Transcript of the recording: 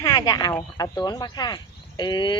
ค่าจะเอา เอาตัวมันบ่ค่ะ เอ